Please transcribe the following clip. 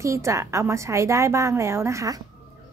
ที่จะเอามาใช้ได้บ้างแล้วนะคะ